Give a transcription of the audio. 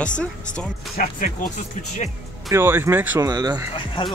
Hast du? Ist doch Ja, sehr großes Budget. Ja, ich merk schon, Alter. Hallo.